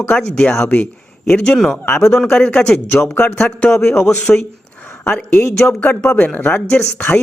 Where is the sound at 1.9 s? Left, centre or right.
Left.